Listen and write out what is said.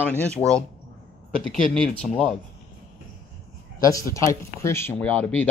In his world, but the kid needed some love. That's the type of Christian we ought to be.